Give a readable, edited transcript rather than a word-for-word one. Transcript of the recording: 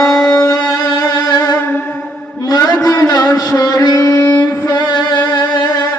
Medina শরীফে।